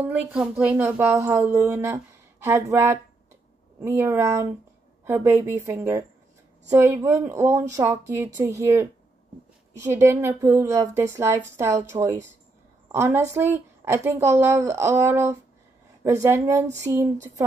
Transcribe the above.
Only complained about how Luna had wrapped me around her baby finger. So it won't shock you to hear she didn't approve of this lifestyle choice. Honestly, I think a lot of resentment seemed